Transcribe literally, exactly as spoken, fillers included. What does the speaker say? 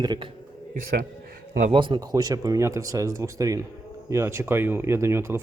І все. Але власник хоче поміняти все з двох сторін. Я чекаю, я до нього телефон.